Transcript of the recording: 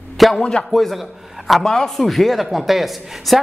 Que é onde a maior sujeira acontece. Você